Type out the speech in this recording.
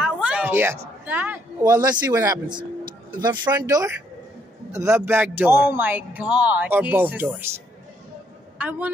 That one? So, Yes. That? Well, let's see what happens. The front door, the back door. Oh my God. Or both doors. I want.